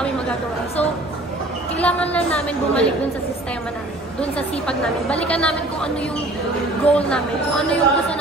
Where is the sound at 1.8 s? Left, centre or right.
Centre.